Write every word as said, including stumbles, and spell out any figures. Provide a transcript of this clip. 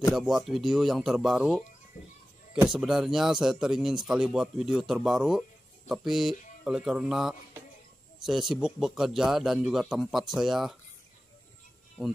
Tidak buat video yang terbaru. Oke, sebenarnya saya teringin sekali buat video terbaru, tapi oleh karena saya sibuk bekerja dan juga tempat saya.